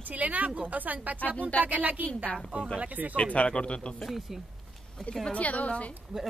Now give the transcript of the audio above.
Chilena, o sea, Pachí apunta que es la quinta. Ojalá que se coma. ¿Esta la corto entonces? Sí. Es que Pachía 2, ¿eh?